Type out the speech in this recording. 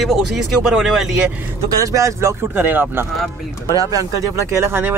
वो उसी चीज़ के ऊपर होने वाली है। तो कलश भाई आज व्लॉग शूट करेगा अपना। हाँ बिल्कुल। और यहाँ पे अंकल जी अपना केला खाने में।